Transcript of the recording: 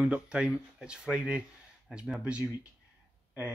Round up time, it's Friday, and it's been a busy week.